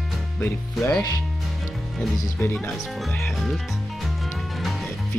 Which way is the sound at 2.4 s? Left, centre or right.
Left.